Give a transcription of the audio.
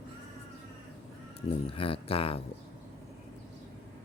159